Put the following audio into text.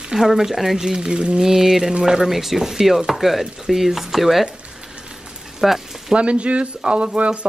However much energy you need and whatever makes you feel good, please do it. But lemon juice, olive oil, salt.